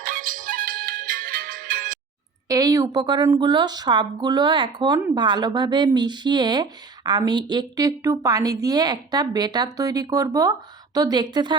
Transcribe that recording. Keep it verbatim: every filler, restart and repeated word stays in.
এই উপকরণগুলো সবগুলো এখন ভালোভাবে মিশিয়ে আমি একটু একটু পানি দিয়ে একটা বেটার তৈরি করব। তো দেখতে থাক।